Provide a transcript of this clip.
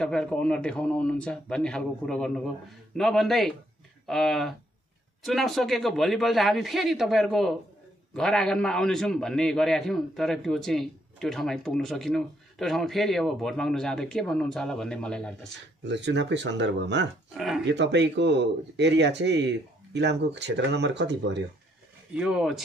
तपाईँहरूको अनुहार देखाउनु हुनुहुन्छ भन्ने खालको कुरो गर्नुभयो। नभन्दै चुनाव सकेको भोलिपल्ट हामी फेरि तपाईँहरूको घर आँगनमा आउनेछौँ भन्ने गरेका थियौँ, तर त्यो चाहिँ त्यो ठाउँमा पुग्न सकेनौँ। त्यो ठाउँमा फेरि अब भोट माग्नु जाँदा के भन्नुहुन्छ होला भन्ने मलाई लाग्दछ। ल, चुनावकै सन्दर्भमा यो तपाईँको एरिया चाहिँ इलामको क्षेत्र नम्बर कति पर्यो? यो।